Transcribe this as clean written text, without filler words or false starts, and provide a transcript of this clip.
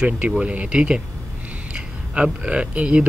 20 बोलेंगे, ठीक है। अब ये।